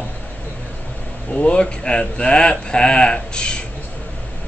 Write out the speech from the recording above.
Look at that patch.